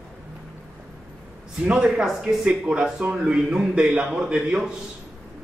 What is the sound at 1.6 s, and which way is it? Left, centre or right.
Speech, right.